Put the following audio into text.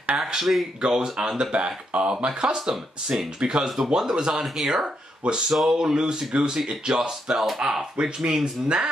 Actually goes on the back of my custom Singe, because the one that was on here was so loosey-goosey it just fell off, which means now